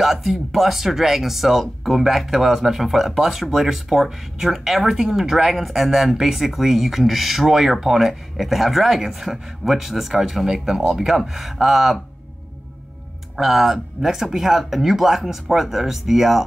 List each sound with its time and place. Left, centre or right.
0.0 s speech: centre
13.4 s speech: centre